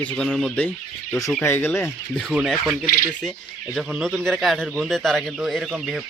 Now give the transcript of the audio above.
কিছুক্ষণের মধ্যেই। তো শুকায় গেলে দেখুন এখন কিন্তু দিচ্ছি, যখন নতুন করে কাঠের গুণ দেয় তারা কিন্তু এরকম বিহেভ।